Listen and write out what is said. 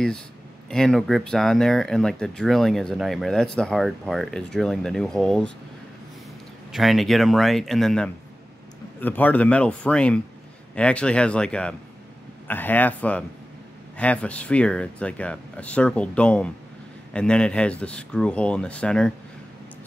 These handle grips on there, and like the drilling is a nightmare. That's the hard part, is drilling the new holes, trying to get them right. And then the part of the metal frame, it actually has like a half a sphere. It's like a circle dome, and then it has the screw hole in the center.